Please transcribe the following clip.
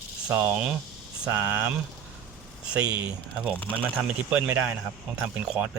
2 3 4ครับผมมันทำเป็น triple ไม่ได้นะครับ ต้องทำเป็น quad ไป